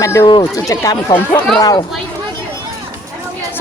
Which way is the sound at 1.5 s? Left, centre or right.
Left.